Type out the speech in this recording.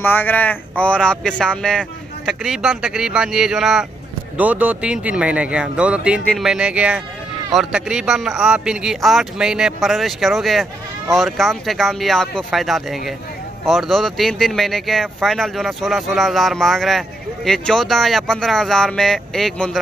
मांग रहा है और आपके सामने तकरीबन ये जो ना 2-2 3-3 महीने के हैं, 2-2 3-3 महीने के हैं और तकरीबन आप इनकी 8 महीने परवरिश करोगे और कम से कम ये आपको फ़ायदा देंगे। और 2-2 3-3 महीने के फाइनल जो ना 16-16 हज़ार मांग रहे हैं। ये 14 या 15 हज़ार में एक मुंदरा।